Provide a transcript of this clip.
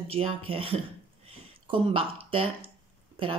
Energia che combatte per